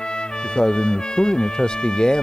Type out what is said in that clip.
Because in recruiting the Tuskegee.